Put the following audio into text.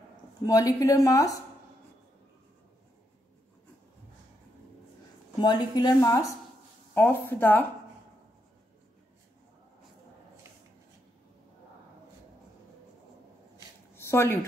Molecular mass of the solute.